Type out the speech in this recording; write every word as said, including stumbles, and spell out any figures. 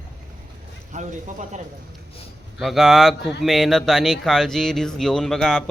हळू रे पप्पा, चला. बघा, खूप मेहनत आणि काळजी, रिस्क घेऊन बघा आपण.